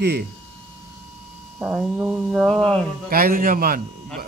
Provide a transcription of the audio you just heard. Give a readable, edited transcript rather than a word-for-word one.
কি? কাইনুজ্জামান।